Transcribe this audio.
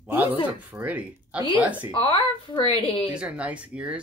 Wow, those are pretty. How classy. These are pretty. These are nice ears.